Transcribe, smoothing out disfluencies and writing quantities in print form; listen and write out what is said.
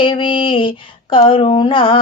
కరుణా.